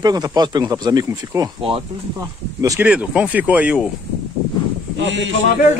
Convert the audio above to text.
Posso perguntar pros amigos como ficou? Pode perguntar. Meus queridos, como ficou aí o... Tem que falar a verdade.